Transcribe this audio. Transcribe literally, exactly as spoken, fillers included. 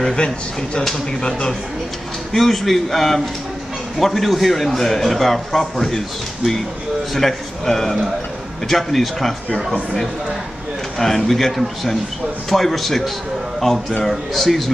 Events. Can you tell us something about those? Usually, um, what we do here in the in the bar proper is we select um, a Japanese craft beer company, and we get them to send five or six of their seasonal.